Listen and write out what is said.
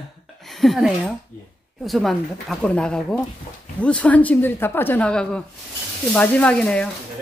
하네요. 예. 효소만 밖으로 나가고 무수한 짐들이 다 빠져나가고 이게 마지막이네요.